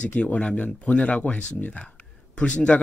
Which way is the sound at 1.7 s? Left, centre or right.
Left.